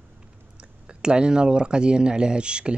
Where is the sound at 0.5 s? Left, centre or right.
Centre.